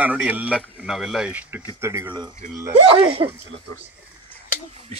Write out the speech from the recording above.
ನೋಡಿ ಎಲ್ಲ ನಾವೆಲ್ಲ ಎಷ್ಟು ಕಿತ್ತಡಿಗಳು ಎಲ್ಲ ಒಂದ್ಸಲ ತೋರಿಸಿ.